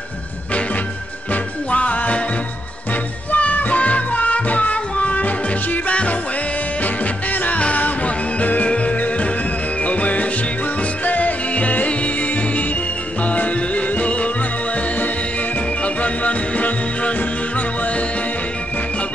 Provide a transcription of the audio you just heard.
Why? Why, why, why, why, why? She ran away, and I wonder where she will stay. My little runaway, run, run, run, run, run away.